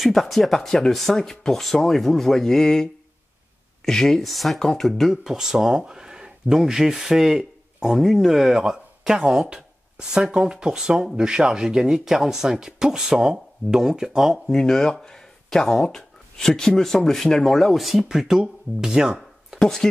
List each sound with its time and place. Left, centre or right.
0.0 s speech: centre
5.2 s speech: centre
14.6 s speech: centre
18.0 s speech: centre
19.6 s speech: centre